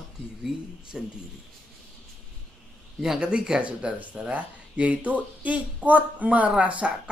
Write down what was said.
Diri sendiri. Yang ketiga, saudara-saudara, yaitu ikut merasakan.